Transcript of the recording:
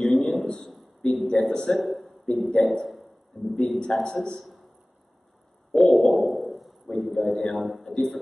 Unions, big deficit, big debt, and big taxes. Or we can go down a different